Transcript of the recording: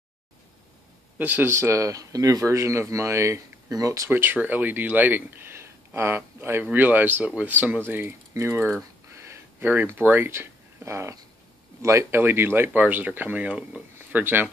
This is a new version of my remote switch for LED lighting. I realized that with some of the newer, very bright LED light bars that are coming out, for example,